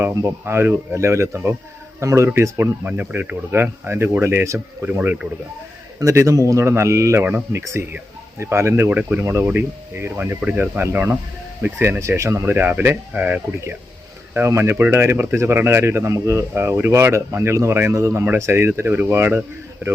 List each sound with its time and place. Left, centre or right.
0.0 s speech: right
2.8 s speech: centre; by 4.6 s right
4.8 s speech: right
6.0 s speech: right
8.9 s speech: centre